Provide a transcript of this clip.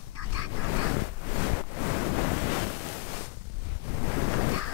のだのだ。